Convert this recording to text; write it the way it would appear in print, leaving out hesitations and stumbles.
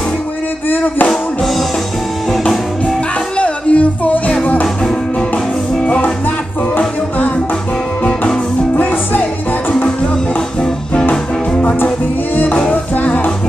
Any bit of your love. I love you forever, or not for your mind. Please say that you love me until the end of time.